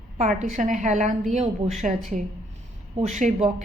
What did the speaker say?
পার্টিশনে হেলান দিয়ে ও বসে আছে। ও সেই।